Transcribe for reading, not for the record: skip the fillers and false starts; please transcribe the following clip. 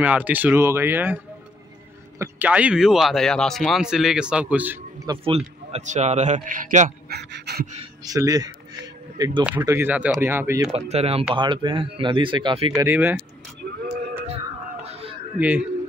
में आरती शुरू हो गई है। तो क्या ही व्यू आ रहा है यार, आसमान से लेके सब कुछ मतलब फुल अच्छा आ रहा है क्या। चलिए एक दो फोटो खिंचाते हैं। और यहाँ पे ये पत्थर है, हम पहाड़ पे हैं, नदी से काफ़ी करीब है ये।